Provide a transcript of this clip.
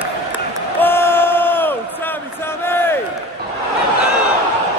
Oh, Tammy, Tammy!